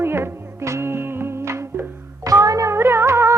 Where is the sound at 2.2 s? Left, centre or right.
Right.